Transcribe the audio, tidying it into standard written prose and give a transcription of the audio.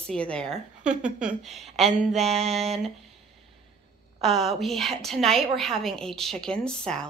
See you there. And then tonight we're having a chicken salad.